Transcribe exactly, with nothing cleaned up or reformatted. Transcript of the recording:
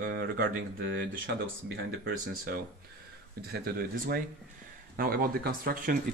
uh, regarding the, the shadows behind the person, so we decided to do it this way. Now about the construction, it